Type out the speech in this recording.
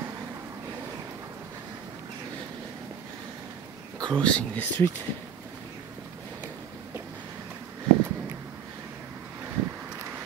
Crossing the street.